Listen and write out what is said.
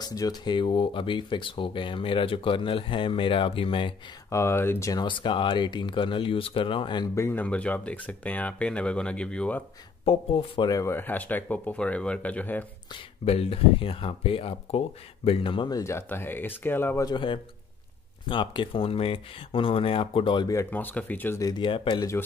जो थे वो अभी फिक्स हो गए हैं। मेरा जो कर्नल है, मेरा अभी मैं जेनोस का R18 kernel use कर रहा हूँ and build number जो आप देख सकते हैं यहाँ पे never gonna give you up Popo forever, #Popo forever का जो है बिल्ड यहाँ पे आपको बिल्ड नंबर मिल जाता है। इसके अलावा जो है आपके फ़ोन में उन्होंने आपको डॉल्बी एटमॉस का फीचर्स दे दिया है। पहले जो